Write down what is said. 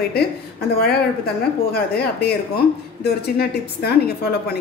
போயிட்டு அந்த வழவழப்பு தன்மை போகாது, அப்படியே இருக்கும். இது ஒரு சின்ன டிப்ஸ் தான், நீங்கள் ஃபாலோ பண்ணி.